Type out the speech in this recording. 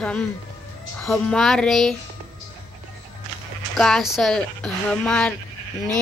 हम हमारे कासल हमारे।